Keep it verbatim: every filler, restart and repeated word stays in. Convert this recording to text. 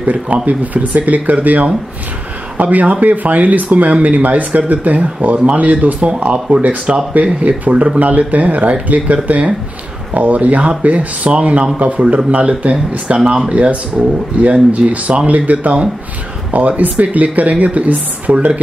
फिर कॉपी पे फिर से क्लिक कर दिया हूँ। अब यहाँ पे फाइनली इसको मैं हम मिनिमाइज़ कर देते हैं और मान लीजिए दोस्तों आपको डेस्कटॉप पे एक फोल्डर बना लेते हैं, राइट क्लिक करते हैं और यहाँ पे सॉन्ग नाम का फोल्डर बना लेते हैं। इसका नाम S O N G song लिख देता हूँ और इस पे क्लिक करेंगे तो इस फोल्डर के।